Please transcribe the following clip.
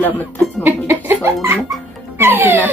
መጣች ነው የሚለው ሰውና ህንድ ናት።